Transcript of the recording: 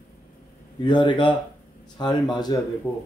위아래가 잘 맞아야 되고.